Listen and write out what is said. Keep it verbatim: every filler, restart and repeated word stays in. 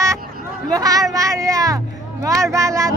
मार मार या मार मार।